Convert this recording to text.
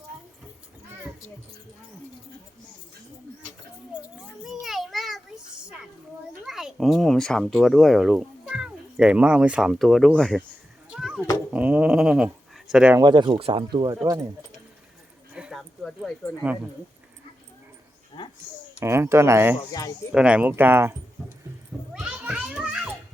ไม่ใหญ่มากมีสามตัวด้วย โอ้มีสามตัวด้วยเหรอลูก ใหญ่มากมีสามตัวด้วย โอ้แสดงว่าจะถูกสามตัวด้วยเนี่ย สามตัวด้วยตัวไหนล่ะหนู ฮะตัวไหน บอกยายสิ ตัวไหนมุกตา